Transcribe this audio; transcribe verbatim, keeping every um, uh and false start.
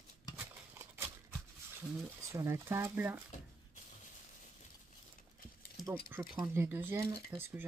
Je mets sur la table. Bon, je vais prendre les deuxièmes parce que